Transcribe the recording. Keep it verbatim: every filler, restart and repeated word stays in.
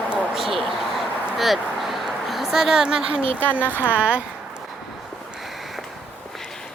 โอเคเกิด เราก็จะเดินมาทางนี้กันนะคะ